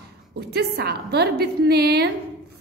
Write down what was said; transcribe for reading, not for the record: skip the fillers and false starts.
و9 ضرب 2.